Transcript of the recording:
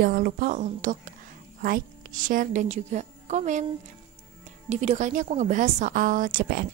Jangan lupa untuk like, share, dan juga komen. Di video kali ini aku ngebahas soal CPNS.